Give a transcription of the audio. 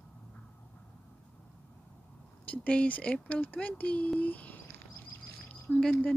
Today is April 20. Ang ganda.